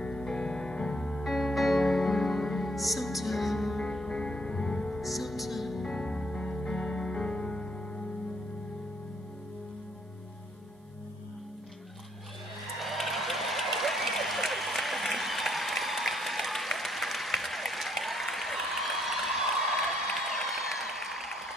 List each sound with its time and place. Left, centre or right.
0.0 s music: centre
1.2 s music: centre
5.0 s music: centre
5.9 s music: centre
12.8 s run: centre
20.2 s applause: centre